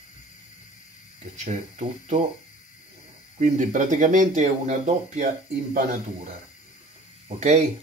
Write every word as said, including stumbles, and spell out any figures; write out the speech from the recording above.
Che c'è tutto, quindi praticamente è una doppia impanatura, ok?